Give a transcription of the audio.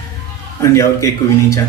And ఎవరికి ఎక్కువ winning chance.